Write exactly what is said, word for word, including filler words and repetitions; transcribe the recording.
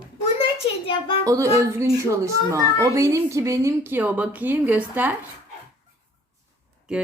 Bunu açacağım. Bak, O da bak, özgün çalışma. O benimki benimki o. Bakayım göster.